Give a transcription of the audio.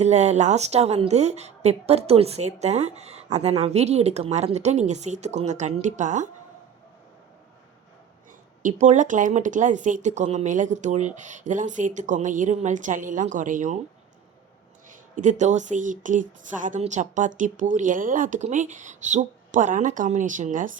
இதில் லாஸ்ட்டாக வந்து பெப்பர் தூள் சேர்த்தேன். அதை நான் வீடியோ எடுக்க மறந்துட்டேன். நீங்கள் சேர்த்துக்கோங்க கண்டிப்பாக. இப்போ உள்ள கிளைமேட்டுக்கெலாம் இது சேர்த்துக்கோங்க. மிளகுத்தூள் இதெல்லாம் சேர்த்துக்கோங்க. இருமல் சளியெல்லாம் குறையும். இது தோசை, இட்லி, சாதம், சப்பாத்தி, பூரி எல்லாத்துக்குமே சூப்பரான காம்பினேஷனுங்க.